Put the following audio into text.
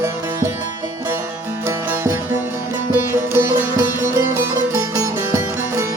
(no speech)